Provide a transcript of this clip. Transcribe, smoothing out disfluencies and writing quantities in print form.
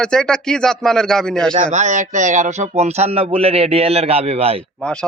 এটা কি জাতমানের গাভী নিয়ে আসলেন? এটা ভাই একটা 1155 বুলের রেডিয়ালের গাবি ভাই।